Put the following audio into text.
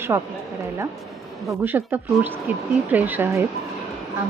Shopping करायला. बघू शकता, फ्रूट्स किती फ्रेश आहेत.